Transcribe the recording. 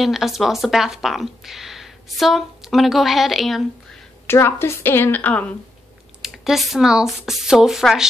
As well as a bath bomb. So I'm gonna go ahead and drop this in. This smells so fresh.